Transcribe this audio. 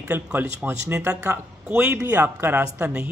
College पहुंचने तक का कोई भी आपका रास्ता नहीं।